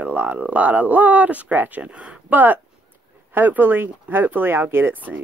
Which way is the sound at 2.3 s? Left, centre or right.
Right.